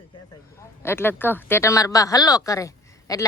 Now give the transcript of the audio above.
એટલે જ કહું તે તમારા બા હલ્લો કરે એટલે.